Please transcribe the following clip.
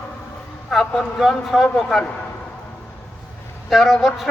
আপনজন সব ওখানে। 13 বছর।